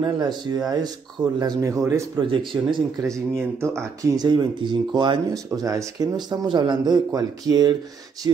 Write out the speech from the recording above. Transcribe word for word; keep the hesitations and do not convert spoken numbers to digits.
Una de las ciudades con las mejores proyecciones en crecimiento a quince y veinticinco años. O sea, es que no estamos hablando de cualquier ciudad.